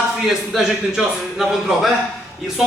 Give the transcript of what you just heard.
Łatwiej jest uderzyć ten cios na wątrobę. I są